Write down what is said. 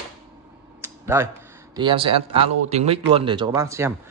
Đây, thì em sẽ alo tiếng mic luôn để cho các bác xem.